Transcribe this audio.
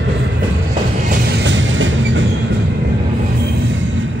(no speech)